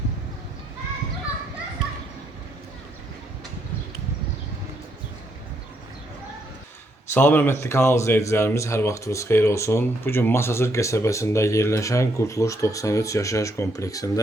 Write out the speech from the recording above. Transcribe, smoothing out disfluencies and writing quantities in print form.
Salam hörmətli kanal izləyicilərimiz, hər vaxtınız xeyir olsun. Bu gün Masazır qəsəbəsində yerləşən Qurtuluş 93 yaşayış kompleksində.